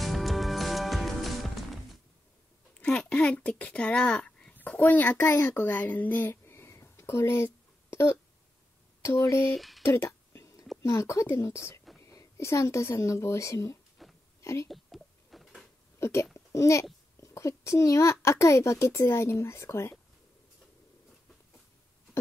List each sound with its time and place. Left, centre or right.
0.0 s music: centre
2.8 s speech: centre
6.4 s a sound: left
9.0 s a child's voice: left
9.5 s speech: centre
9.8 s whispering: left
10.8 s a child's voice: left
14.0 s a sound: centre
14.4 s speech: left
14.7 s a sound: centre
16.0 s speech: left
16.3 s a sound: left
17.2 s a child's voice: left